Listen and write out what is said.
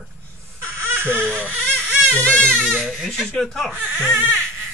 So we'll let her do that, and she's going to talk.